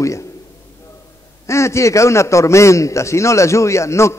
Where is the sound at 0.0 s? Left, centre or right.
Left.